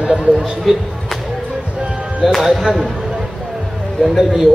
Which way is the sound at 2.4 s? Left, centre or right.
Centre.